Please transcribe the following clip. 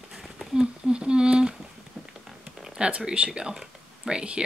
That's where you should go, right here.